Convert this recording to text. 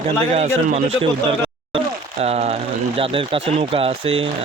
এখান থেকে আছেন মানুষকে উদ্ধার যাদের কাছে নৌকা আছে।